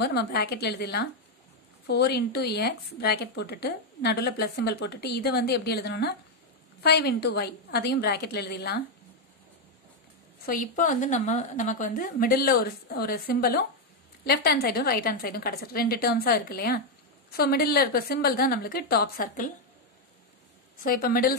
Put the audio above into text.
நம்ம ப்ராக்கெட்டில் எழுதிடலாம். 4 into X bracket போட்டுட்டு நடுவில் ப்ளஸ் சிம்பிள் போட்டுட்டு இதை வந்து எப்படி எழுதணும்னா 5 இன்ட்டு ஒய், அதையும் ப்ராக்கெட்டில் எழுதிடலாம். ஸோ இப்போ வந்து நமக்கு வந்து மிடில் ஒரு சிம்பிளும் லெஃப்ட் ஹேண்ட் சைடும் ரைட் ஹேண்ட் சைடும் கிடச்சிருக்கு. ரெண்டு டேர்ம்ஸாக இருக்கு இல்லையா? ஸோ மிடில் இருக்கிற சிம்பிள் தான் நம்மளுக்கு top circle. So இப்போ மிடில்